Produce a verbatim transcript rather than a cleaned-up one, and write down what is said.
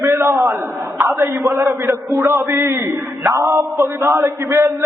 மேலால் அதை வளரவிடக் கூடாது. நாற்பது நாளைக்கு மேல்.